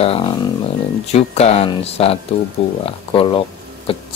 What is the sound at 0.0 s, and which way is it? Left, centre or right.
Speech, centre.